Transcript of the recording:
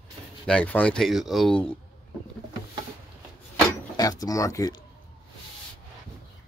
Now I can finally take this old aftermarket.